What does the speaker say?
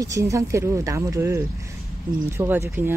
진 상태로 나무를 줘가지고 그냥.